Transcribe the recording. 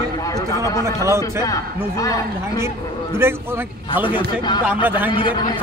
উত্তেজনাপূর্ণ খেলা হচ্ছে। নজরুল জাহাঙ্গীর দুটোই অনেক ভালো খেলছে, কিন্তু আমরা জাহাঙ্গীরের।